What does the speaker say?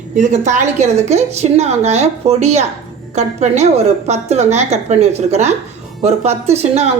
இதுக்கு தாளிக்கிறதுக்கு சின்ன வெங்காயம் பொடியாக கட் பண்ணி ஒரு 10 வெங்காயம் கட் பண்ணி வச்சுருக்கிறேன். ஒரு 10 சின்ன வெங்காயம்.